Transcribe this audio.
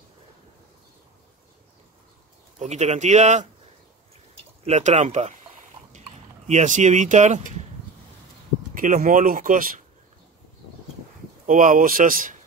Poquita cantidad, la trampa. Y así evitar que los moluscos o babosas.